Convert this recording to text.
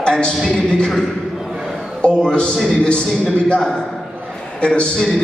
And speak a decree over a city that seemed to be dying, in a city.